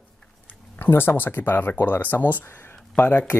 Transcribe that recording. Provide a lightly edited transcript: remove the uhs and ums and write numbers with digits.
No estamos aquí para recordar, estamos para que